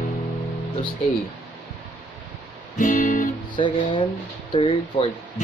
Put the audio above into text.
Tapos A. Second, third, fourth.